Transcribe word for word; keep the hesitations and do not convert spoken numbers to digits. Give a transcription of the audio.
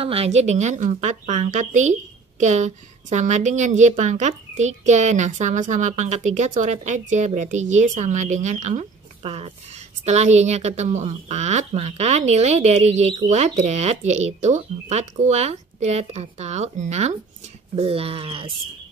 Sama aja dengan empat pangkat tiga. Sama dengan Y pangkat tiga. Nah, sama-sama pangkat tiga coret aja. Berarti Y sama dengan empat. Setelah Y-nya ketemu empat, maka nilai dari Y kuadrat yaitu empat kuadrat atau enam belas.